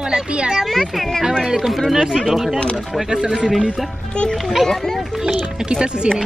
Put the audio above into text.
La tía. Ah, bueno, le compré una sirenita. Acá está la sirenita. Aquí está su sirenita.